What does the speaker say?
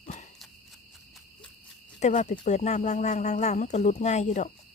แต่ว่าไปเปิดน้ำล้างๆ ล้างๆ มันก็หลุดง่ายอยู่ดอก